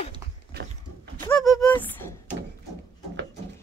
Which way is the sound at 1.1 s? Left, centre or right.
Centre.